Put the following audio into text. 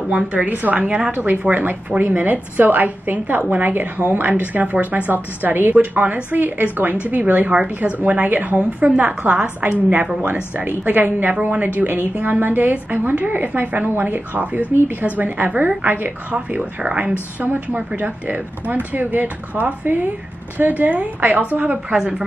1:30, so I'm gonna have to leave for it in like 40 minutes. So I think that when I get home, I'm just gonna force myself to study, which honestly is going to be really hard because when I get home from that class, I never want to study. Like, I never want to do anything on Mondays. I wonder if my friend will want to get coffee with me, because whenever I get coffee with her, I'm so much more productive. Want to get coffee today? I also have a present for